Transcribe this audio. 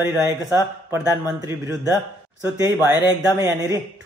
गरिरहेको छ प्रधानमन्त्री विरुद्ध। सो त्यही भएर एकदमै यहाँनिर।